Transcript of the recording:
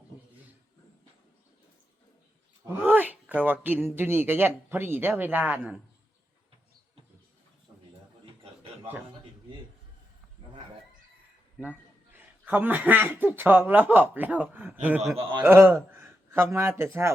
โอ้ย ข้อยว่ากินอยู่นี่ก็ยันพอดีแล้วเวลานั่น พอดีแล้ว พอดีก็เดินมาเอามากินพี่ มาแล้ว เนาะ เขามาทุกสองรอบแล้ว เออ เขามาแต่เช้า